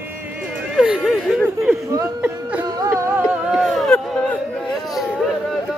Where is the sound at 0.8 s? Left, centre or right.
Centre.